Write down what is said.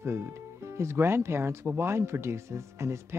Food. His grandparents were wine producers and his